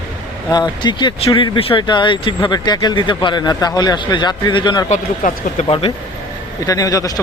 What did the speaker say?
Ticket চুরির বিষয়টাই ঠিকভাবে ট্যাকেল দিতে পারে না, তাহলে আসলে যাত্রীদের জন্য আর কতটুকু কাজ করতে পারবে, এটা নিয়েও যথেষ্ট।